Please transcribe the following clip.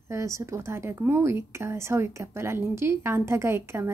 ስጦታ ደግሞ ሰው ይቀበላል እንጂ አንተ ጋር ይቀመጥ።